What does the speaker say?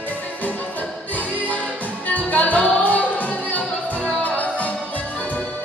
Necesito sentir el calor de otros brazos.